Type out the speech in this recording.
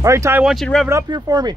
All right, Ty, I want you to rev it up here for me.